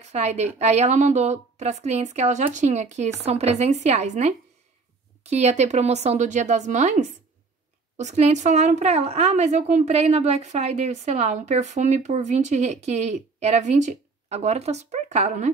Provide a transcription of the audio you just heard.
Friday. Aí ela mandou para as clientes que ela já tinha, que são presenciais, né? Que ia ter promoção do Dia das Mães. Os clientes falaram pra ela: ah, mas eu comprei na Black Friday, sei lá, um perfume por 20, que era 20, agora tá super caro, né?